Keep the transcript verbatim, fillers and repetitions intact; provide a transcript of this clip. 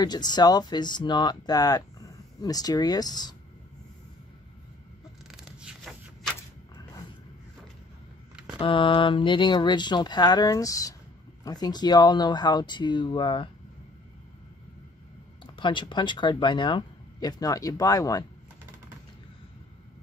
Itself is not that mysterious. Um, knitting original patterns. I think you all know how to uh, punch a punch card by now. If not, you buy one.